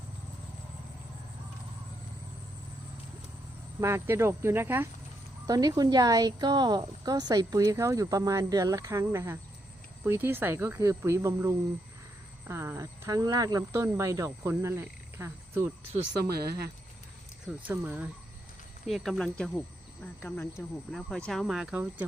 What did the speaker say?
หมากจะดกอยู่นะคะ ตอนนี้คุณยายก็ใส่ปุ๋ยเขาอยู่ประมาณเดือนละครั้งนะคะ ปุ๋ยที่ใส่ก็คือปุ๋ยบำรุง ทั้งรากลำต้นใบดอกผลนั่นแหละค่ะ สูตรเสมอค่ะ สูตรเสมอ เนี่ยกำลังจะหุบกำลังจะหุบแล้วพอเช้ามาเขาจะ